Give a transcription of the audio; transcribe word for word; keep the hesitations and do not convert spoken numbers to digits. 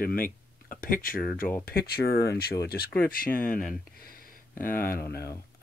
To make a picture, draw a picture and show a description, and uh, I don't know.